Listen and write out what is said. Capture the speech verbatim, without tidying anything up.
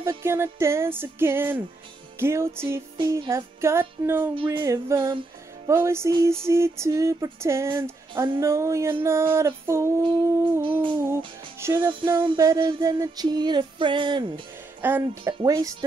Never gonna dance again. Guilty feet have got no rhythm. Though it's easy to pretend, I know you're not a fool. Should have known better than to cheat a friend and waste.